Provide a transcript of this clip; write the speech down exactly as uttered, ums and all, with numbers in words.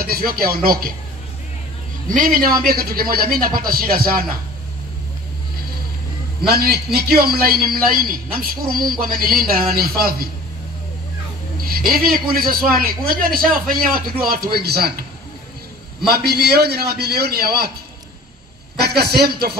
Matatizo yake yaondoke. Mimi niwaambie kitu kimoja, mimi napata shida sana na nikiwa mlaini mlaini, namshukuru Mungu amenilinda na ananihifadhi. Hivi nikuulize swali, unajua nishawafanyia watu dua, watu wengi sana, mabilioni na mabilioni ya watu katika sehemu tofauti.